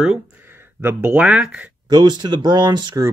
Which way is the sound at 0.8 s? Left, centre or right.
Right.